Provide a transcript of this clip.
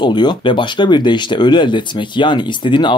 oluyor ve başka bir deyişle ölü elde etmek, yani istediğini.